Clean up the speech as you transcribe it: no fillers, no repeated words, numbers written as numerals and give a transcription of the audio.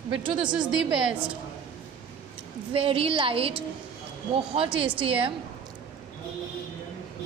Bittu, this is the best, very light, बहुत tasty है।